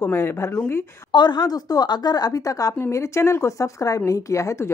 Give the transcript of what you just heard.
को मैं भर लूँगी। और हाँ दोस्तों, अगर अभी तक आपने मेरे चैनल को सब्सक्राइब नहीं किया है तो।